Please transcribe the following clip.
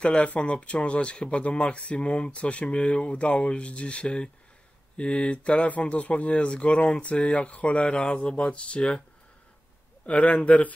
Telefon obciążać chyba do maksimum, co się mi udało już dzisiaj. I telefon dosłownie jest gorący jak cholera, zobaczcie. Render.